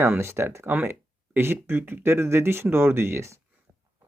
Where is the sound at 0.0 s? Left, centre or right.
Right.